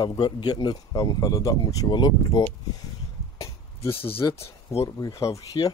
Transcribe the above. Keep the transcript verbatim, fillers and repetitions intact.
I've got getting it. I haven't had that much of a look, but this is it, what we have here.